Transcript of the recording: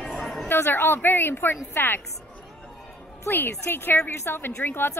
Those are all very important facts. Please take care of yourself and drink lots of